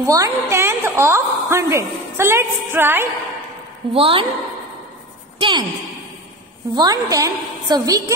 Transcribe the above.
1/10 of 100. So let's try 1/10. 1/10. So we can